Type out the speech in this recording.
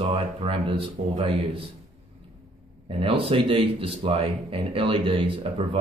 Parameters or values. An LCD display and LEDs are provided.